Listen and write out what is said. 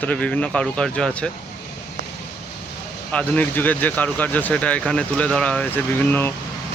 বিভিন্ন কারুকার্য আছে। আধুনিক যুগের যে কারুকার্য সেটা এখানে তুলে ধরা হয়েছে বিভিন্ন।